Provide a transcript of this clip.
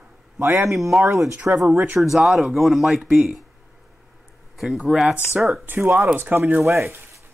Miami Marlins, Trevor Richards auto going to Mike B. Congrats, sir. Two autos coming your way.